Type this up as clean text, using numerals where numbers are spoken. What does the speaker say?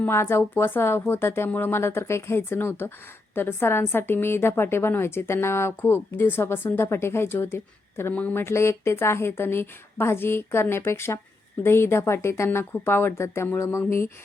माझा उपवास होता, त्यामुळं मला तर काही खायचं नव्हतं. तर सरांसाठी मी धपाटे बनवायचे, त्यांना खूप दिवसापासून धपाटे खायचे होते. तर मग म्हटलं एकटेच आहेत आणि भाजी करण्यापेक्षा दही धपाटे त्यांना खूप आवडतात, त्यामुळं मग मी.